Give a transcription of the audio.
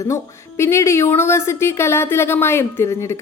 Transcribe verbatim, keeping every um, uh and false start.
പിന്നീട് യൂണിവേഴ്സിറ്റി കലാതിലകമായും തിരഞ്ഞെടുക്കപ്പെട്ടു.